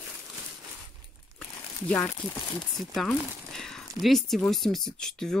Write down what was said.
Яркие такие цвета. 284.